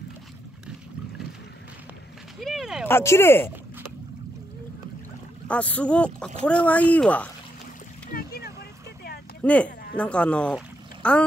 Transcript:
綺麗だよ。あ、綺麗。あ、すごっ。あ、これはいいわ。ねえ、なんか安